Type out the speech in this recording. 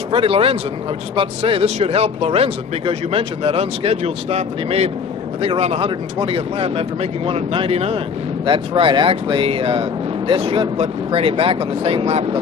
Freddie Lorenzen. I was just about to say this should help Lorenzen because you mentioned that unscheduled stop that he made, I think around the 120th lap after making one at 99. That's right. Actually, this should put Freddie back on the same lap the